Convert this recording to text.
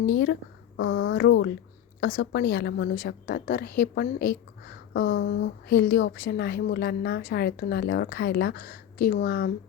Paneer role असं पण याला म्हणू शकता. तर हे पण एक हेल्दी ऑप्शन आहे मुलांना शाळेतून आल्यावर खायला किंवा.